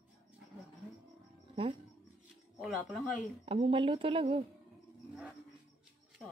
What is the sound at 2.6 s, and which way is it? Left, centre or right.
Speech, centre.